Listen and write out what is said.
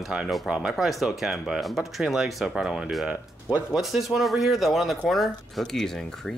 Time, no problem. I probably still can, but I'm about to train legs, so I probably don't want to do that. What's this one over here? That one on the corner? Cookies and cream.